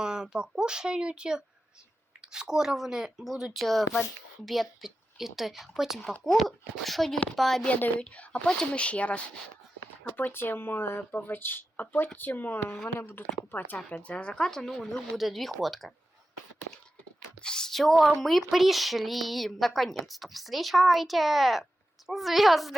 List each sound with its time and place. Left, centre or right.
0.0 s speech: centre
7.7 s a woman's voice: centre
13.7 s a woman's voice: centre
17.4 s speech: centre